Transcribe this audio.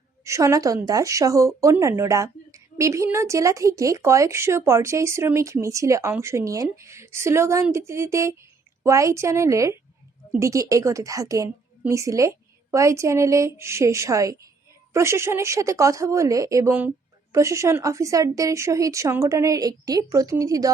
সনাতন দাস সহ অন্যান্যরা। বিভিন্ন জেলা থেকে কয়েকশো পর্যায়ী শ্রমিক মিছিলে অংশ নিয়েন। স্লোগান দিতে দিতে ওয়াই চ্যানেলের দিকে এগোতে থাকেন। মিছিলে ওয়াই চ্যানেলে শেষ হয়। প্রশাসনের সাথে কথা বলে এবং প্রশাসন অফিসারদের সহিত সংগঠনের একটি প্রতিনিধি দল।